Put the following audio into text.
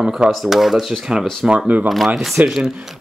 Across the world. That's just kind of a smart move on my decision.